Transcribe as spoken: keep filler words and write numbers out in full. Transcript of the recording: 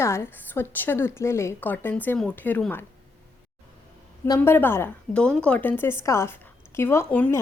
चार स्वच्छ धुतलेले कॉटनचे मोठे रुमाल. नंबर बारा, दोन कॉटनचे स्कार्फ किंवा ओढण्या.